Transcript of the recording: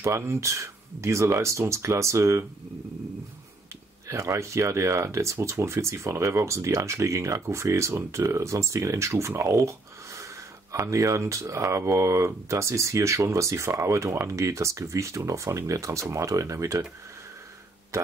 Spannend, diese Leistungsklasse erreicht ja der 242 von Revox und die einschlägigen Accuphase und sonstigen Endstufen auch annähernd, aber das ist hier schon, was die Verarbeitung angeht, das Gewicht und auch vor allem der Transformator in der Mitte,